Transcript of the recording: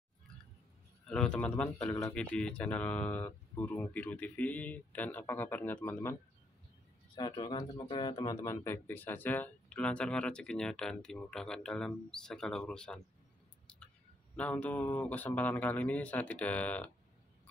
Halo teman-teman, balik lagi di channel Burung Biru TV. Dan apa kabarnya teman-teman? Saya doakan semoga teman-teman baik-baik saja, dilancarkan rezekinya dan dimudahkan dalam segala urusan. Nah, untuk kesempatan kali ini saya tidak